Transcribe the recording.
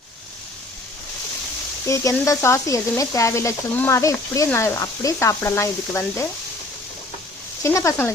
இதுக்கு எந்த சாஸும் எதுவுமே தேவையில்லை, சும்மாவே இப்படியே அப்படியே சாப்பிடலாம். இதுக்கு வந்து சின்ன பசங்களுக்கு.